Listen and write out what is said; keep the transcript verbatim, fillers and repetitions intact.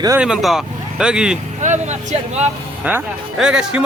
এই হিমন্ত, এই কি? হা, এই গাইছ।